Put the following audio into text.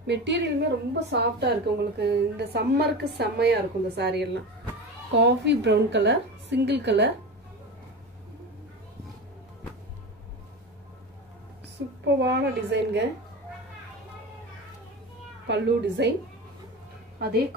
மெட்டீரியலுமே ரொம்ப சாஃப்டாக இருக்குது உங்களுக்கு. இந்த சம்மருக்கு செம்மையாக இருக்கும் இந்த சாரீ எல்லாம். Coffee brown colour, single colour, சூப்பரான டிசைனுங்க. பல்லு டிசைன், அதே.